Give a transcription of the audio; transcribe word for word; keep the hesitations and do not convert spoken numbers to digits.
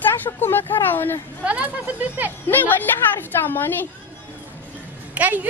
ጫሽ እኮ መከራ ሆነ። ሰላሳ ስድስት ነይ ወላሂ አሪፍ ጫማ ነይ ቀይ።